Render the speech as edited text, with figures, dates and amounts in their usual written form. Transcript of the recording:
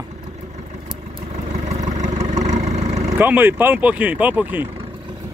Calma aí, para um pouquinho, para um pouquinho.